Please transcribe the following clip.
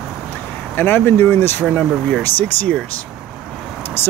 And I've been doing this for a number of years, 6 years. So